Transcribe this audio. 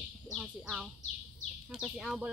ດຽວເຮົາຊິເອົາ ເຮົາກໍຊິເອົາບໍ່